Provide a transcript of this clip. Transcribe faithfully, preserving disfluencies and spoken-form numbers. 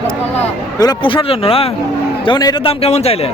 এগুলো পোষার জন্য না? যেমন এটার দাম কেমন চাইলেন?